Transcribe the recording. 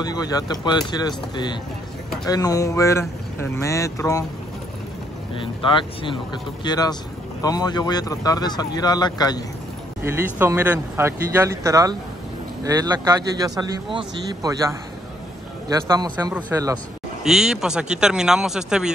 Digo, ya te puedes ir en Uber, en metro, en taxi, en lo que tú quieras. Tomo, yo voy a tratar de salir a la calle. Y listo, miren, aquí ya literal es la calle, ya salimos y pues ya estamos en Bruselas. Y pues aquí terminamos este video.